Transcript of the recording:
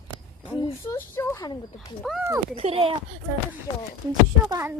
분수쇼 하는 것도 보여드릴까요? 그래요. 분수쇼. 분수쇼가 하는.